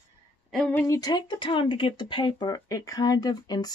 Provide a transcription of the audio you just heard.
And when you take the time to get the paper, it kind of